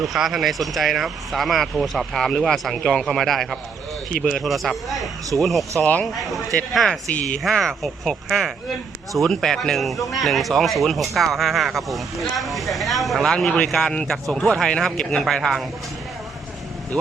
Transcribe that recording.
ลูกค้าท่านไหนสนใจนะครับ สามารถโทรสอบถามหรือว่าสั่งจองเข้ามาได้ครับ ที่เบอร์โทรศัพท์ 062 754 5665 081 120 6955 ครับผม ทางร้านมีบริการจัดส่งทั่วไทยนะครับ เก็บเงินปลายทาง